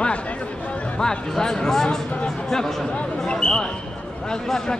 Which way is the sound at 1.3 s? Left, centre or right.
Centre.